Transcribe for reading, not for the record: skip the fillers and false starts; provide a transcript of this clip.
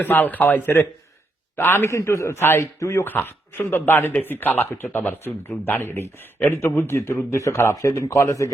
মাল খাওয়াইছে রে। তা আমি কিন্তু চাই তুইও খা। সুন্দর দাঁড়িয়ে দেখছি, কালা করছো তো আবার চুল টুল দাঁড়িয়ে নেই, এটি তো বুঝছি তোর উদ্দেশ্য খারাপ। সেদিন কলেজে।